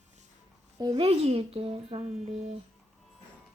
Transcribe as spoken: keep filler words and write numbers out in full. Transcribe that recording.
Eve girdi zombi.